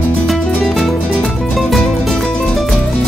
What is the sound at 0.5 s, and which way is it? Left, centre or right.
Music, centre.